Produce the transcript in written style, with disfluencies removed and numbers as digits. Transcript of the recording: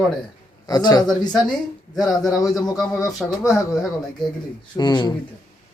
হাজার হাজার বিছানি, যারা যারা ওই যে মোকামো ব্যবসা করবো, হ্যাঁ হ্যাঁ লাগে এগুলি সুযোগ সুবিধা।